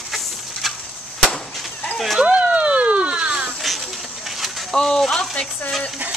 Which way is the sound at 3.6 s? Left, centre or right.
Centre.